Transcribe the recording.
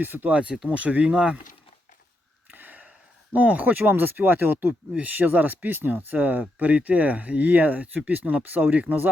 Ситуації, тому що війна. Ну, хочу вам заспівати оту ще зараз пісню. Це перейти. Цю пісню написав рік назад.